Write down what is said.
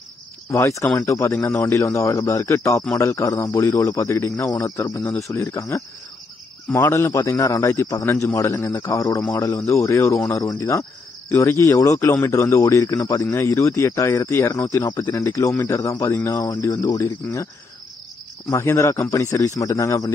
Voice கமெண்ட்டும் பார்த்தீங்கன்னா அந்த வண்டியில் வந்து அவைலபிளாக இருக்குது. Top model car தான் பொலிரோவில் பார்த்துக்கிட்டிங்கன்னா ஓனர் தரப்பு வந்து சொல்லியிருக்காங்க. மாடல்னு பார்த்தீங்கன்னா 2015 மாடலுங்க. இந்த காரோட மாடல் வந்து ஒரே ஒரு ஓனர் வண்டி தான். இது வரைக்கும் எவ்வளோ கிலோமீட்டர் வந்து ஓடி இருக்குன்னு பார்த்தீங்கன்னா 28,242 கிலோமீட்டர் தான் பார்த்தீங்கன்னா வண்டி வந்து ஓடி இருக்குங்க. மகேந்திரா கம்பெனி சர்வீஸ் மட்டும்தாங்க வண்டி.